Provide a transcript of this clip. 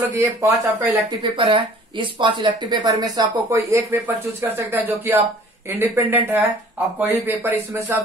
ये 5 आपका elective paper है। इस 5 इलेक्टिव पेपर में से आपको कोई एक पेपर चूज कर सकते हैं जो कि आप इंडिपेंडेंट है, आप कोई भी पेपर इसमें से आप।